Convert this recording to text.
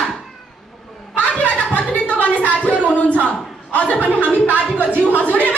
पार्टीबाट प्रतिनिधित्व गर्ने साथीहरू हुनुहुन्छ। अझ पनि हामी पार्टीको जिउ हजुरैमा।